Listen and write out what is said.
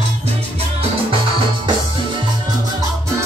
(no speech)